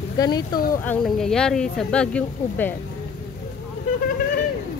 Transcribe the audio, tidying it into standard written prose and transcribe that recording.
Ganito ang nangyayari sa Bagyong Obet.